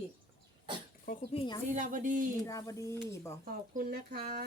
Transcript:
ของคุณพี่หยัง ลีลาวดี ลีลาวดีบอก ขอบคุณนะคะ